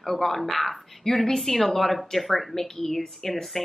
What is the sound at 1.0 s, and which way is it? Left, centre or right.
Speech, centre.